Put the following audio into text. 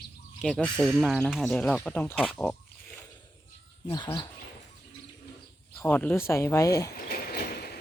แกก็เสริมมานะคะ เดี๋ยวเราก็ต้องถอดออก นะคะ ถอดหรือใส่ไว้